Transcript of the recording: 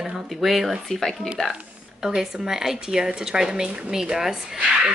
In a healthy way. Let's see if I can do that. Okay, so my idea to try to make migas is